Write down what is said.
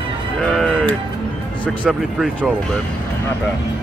Yay! $673 total, babe. Not bad.